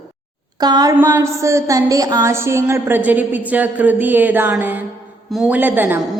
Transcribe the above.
Karl Marx തന്റെ ആശയങ്ങൾ പ്രചരിപ്പിച്ച കൃതി ഏതാണ്? മൂലധനം.